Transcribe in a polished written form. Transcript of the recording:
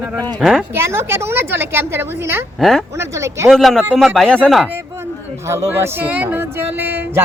হ্যাঁ? কেন কেন ওনার জলে কে? আমি তো এটা বুঝি না। হ্যাঁ? ওনার জলে কে? বুঝলাম না, তোমার ভাই আছে না? ভালোবাসি। কেন জলে?